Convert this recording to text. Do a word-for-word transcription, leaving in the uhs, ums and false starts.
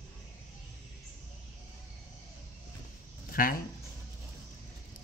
Thái.